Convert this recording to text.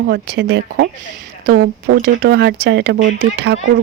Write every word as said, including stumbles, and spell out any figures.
হচ্ছে দেখো। তো পুজোটো হাঁটছে, আর এটা বদ্যি ঠাকুর।